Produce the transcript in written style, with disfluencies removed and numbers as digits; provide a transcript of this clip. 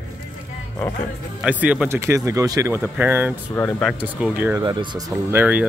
Okay. I see a bunch of kids negotiating with their parents regarding back to school gear. That is just hilarious.